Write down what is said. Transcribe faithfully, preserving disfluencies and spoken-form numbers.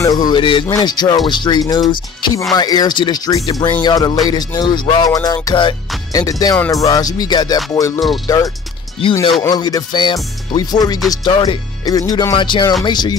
Know who it is. Man, it's Charles with Street News, keeping my ears to the street to bring y'all the latest news, raw and uncut. And today on the roster, we got that boy Lil Durk. You know, only the fam. But before we get started, if you're new to my channel, make sure you